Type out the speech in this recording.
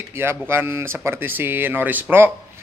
ya, bukan seperti si Noris Pro.